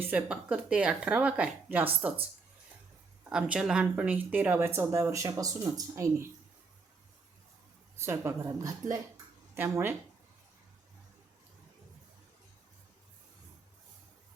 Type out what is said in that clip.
स्वयंपाक करते. 18वा काय जास्तच, आमच्या लहानपणी 13व्या 14व्या वर्षापासूनच आईने स्वयंपाकघरात घातलं आहे. त्यामुळे.